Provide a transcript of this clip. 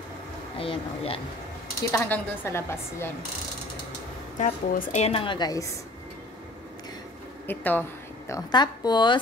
Ayan, oh, yan. Kita hanggang doon sa labas, yan. Tapos, ayan na nga guys. Ito. Tapos,